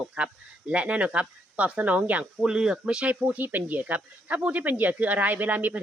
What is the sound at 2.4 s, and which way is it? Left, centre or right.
Speech, centre.